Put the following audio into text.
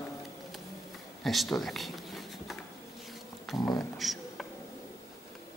Esto de aquí, como vemos.